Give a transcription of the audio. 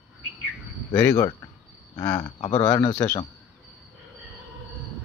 Very good. அப்புறம் வேறு என்ன விசேஷம்?